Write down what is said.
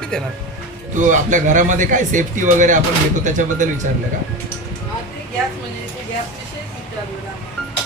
देणार. तू आपल्या घरामध्ये काय सेफ्टी वगैरे आपण घेतो त्याच्याबद्दल विचारलं का? हा, ते गॅस म्हणजे ते गॅस विषयीच विचारलं.